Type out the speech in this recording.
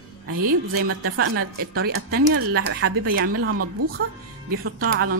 اهي. وزي ما اتفقنا الطريقة التانية اللي حاببه يعملها مطبوخه بيحطها على.